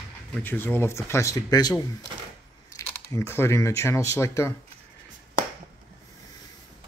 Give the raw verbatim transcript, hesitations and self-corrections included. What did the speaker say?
Which is all of the plastic bezel, including the channel selector.